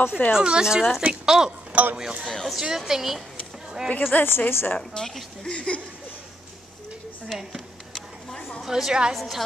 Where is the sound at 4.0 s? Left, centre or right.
Left.